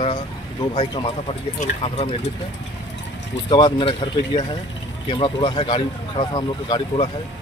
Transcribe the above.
दो भाई का माथा फट गया है और खांदरा में एडमिट है। उसके बाद मेरा घर पे गया है, कैमरा तोड़ा है, गाड़ी खड़ा था हम लोग का गाड़ी तोड़ा है।